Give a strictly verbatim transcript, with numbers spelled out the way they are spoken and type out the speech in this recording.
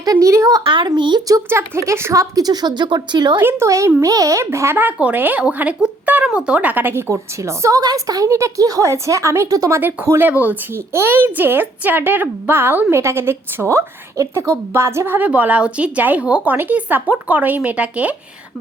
একটা নিরীহ আর্মি চুপচাপ থেকে সব কিছু সহ্য করছিল, কিন্তু এই মেয়ে ভ্যাভা করে ওখানে কুত্তার মতো ডাকাডাকি করছিল। সো গাইস, কাহিনীটা কি হয়েছে আমি একটু তোমাদের খুলে বলছি। এই যে চ্যাটের বাল মেয়েটাকে দেখছো, এর থেকেও বাজেভাবে বলা উচিত। যাই হোক, অনেকেই সাপোর্ট করো এই মেয়েটাকে।